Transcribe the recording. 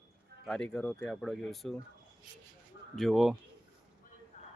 કારીગરો તે આપણે જોઈશું. જુઓ.